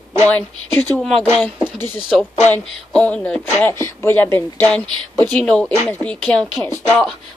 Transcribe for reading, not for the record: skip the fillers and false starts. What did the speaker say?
One, shoot you with my gun. This is so fun on the track, boy, I've been done. But you know it must be Kim, can't stop.